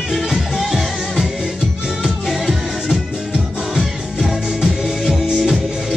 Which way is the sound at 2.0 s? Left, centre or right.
Centre.